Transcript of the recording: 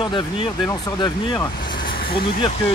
D'avenir, des lanceurs d'avenir, pour nous dire que